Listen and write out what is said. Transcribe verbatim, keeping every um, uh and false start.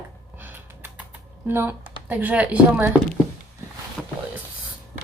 No, także ziomy. O Jezus.